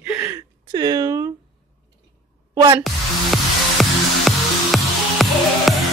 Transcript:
2, 1.